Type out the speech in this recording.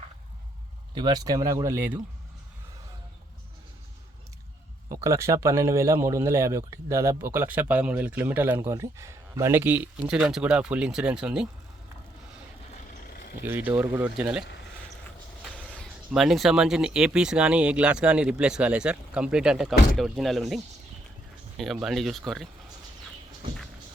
Reverse camera కూడా లేదు. 1,12,351, దాదాపు 1,13,000 కిలోమీటర్లు అనుకోండి. బండికి ఇన్సూరెన్స్ కూడా ఫుల్ ఇన్సూరెన్స్ ఉంది. ఈ డోర్ కూడా ఒరిజినలే. బండికి సంబంధించిన ఏ పీస్ కానీ ఏ గ్లాస్ కానీ రిప్లేస్ కాలేదు సార్. కంప్లీట్ అంటే కంప్లీట్ ఒరిజినల్ ఉంది. ఇక బండి చూసుకోర్రి.